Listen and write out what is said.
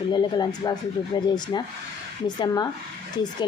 పిల్లలకు లంచ్ బాక్సులు ప్రిపేర్ చేసిన మిస్సమ్మ తీసుకెళ్ళి.